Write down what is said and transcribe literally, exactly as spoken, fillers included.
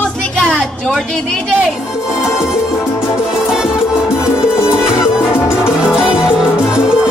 Música, Georgie D J.